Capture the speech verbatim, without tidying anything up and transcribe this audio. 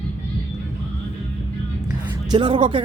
ചിലർക്കൊക്കെ.